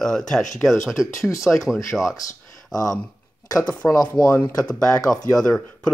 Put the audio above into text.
attached together. So I took two Syclone shocks, cut the front off one, cut the back off the other, put